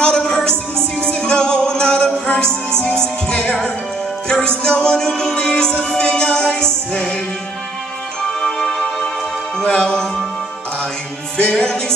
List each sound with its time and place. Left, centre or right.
0.0 s music: centre
8.3 s music: centre
11.5 s music: centre